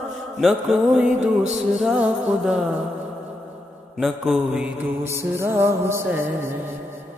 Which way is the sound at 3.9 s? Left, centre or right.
Centre.